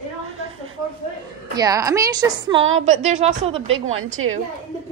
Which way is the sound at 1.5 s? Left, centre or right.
Centre.